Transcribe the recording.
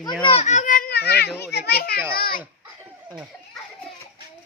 พี่น้อง เอาเงินมา เออ ดู เก็บจอก เออ เออ